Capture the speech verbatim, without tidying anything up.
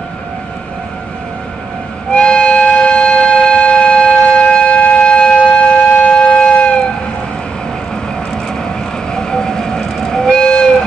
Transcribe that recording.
(no speech)